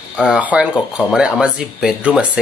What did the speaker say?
শয়ন কক্ষ, মানে আমাৰ যি বেডৰুম আছে।